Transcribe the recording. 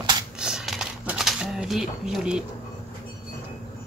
Voilà, les violets.